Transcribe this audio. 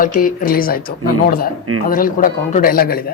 Release ಆಯ್ತು, ನಾನು ನೋಡಿದೆ. ಅದರಲ್ಲಿ ಕೂಡ ಕೌಂಟರ್ ಡೈಲಾಗ್ಗಳಿದೆ.